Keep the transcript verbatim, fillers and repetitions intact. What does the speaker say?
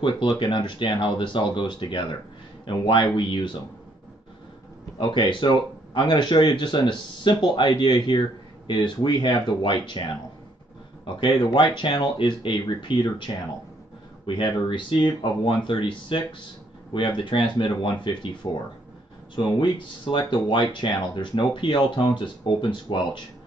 Quick look and understand how this all goes together and why we use them. Okay, so I'm gonna show you just on a simple idea here is we have the white channel. Okay, the white channel is a repeater channel. We have a receive of one thirty-six, we have the transmit of one fifty-four. So when we select the white channel, there's no P L tones, it's open squelch.